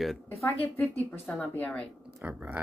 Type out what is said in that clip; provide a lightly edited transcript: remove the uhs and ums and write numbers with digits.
Good. If I get 50%, I'll be all right. All right.